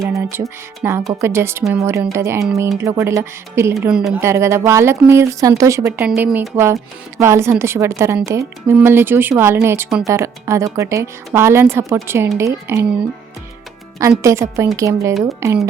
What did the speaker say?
అనొచ్చు. నాకు ఒక జస్ట్ మెమొరీ ఉంటుంది. అండ్ మీ ఇంట్లో కూడా ఇలా పిల్లలు ఉండి ఉంటారు కదా, వాళ్ళకు మీరు సంతోషపెట్టండి, మీకు వాళ్ళు సంతోషపెడతారు అంతే. మిమ్మల్ని చూసి వాళ్ళు నేర్చుకుంటారు, అదొకటే. వాళ్ళని సపోర్ట్ చేయండి అండ్ అంతే తప్ప ఇంకేం లేదు. అండ్.